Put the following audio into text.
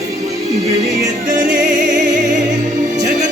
ಬೆಳೆಯೆದ್ದರೆ. ಜಗತ್.